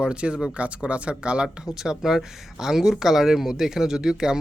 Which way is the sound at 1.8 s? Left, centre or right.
Centre.